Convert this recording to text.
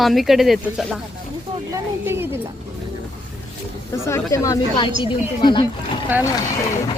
मामीकडे देतो, चला. कसं वाटते मामी पार्टी देऊन तुम्हाला? छान वाटते.